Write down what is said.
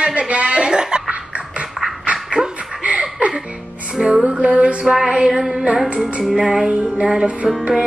Snow glows white on the mountain tonight, not a footprint.